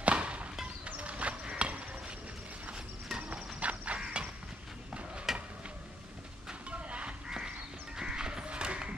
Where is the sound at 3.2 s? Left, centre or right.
Right.